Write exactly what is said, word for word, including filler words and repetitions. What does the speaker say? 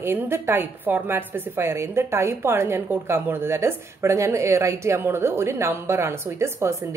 എന്ത് type format specifier, എന്ത് ടൈപ്പാണ് ഞാൻ കൊടുക്കാൻ പോകുന്നത്? That is, ഇവിടെ ഞാൻ റൈറ്റ് ചെയ്യാൻ പോണത് ഒരു നമ്പർ ആണ്. So it is percentage.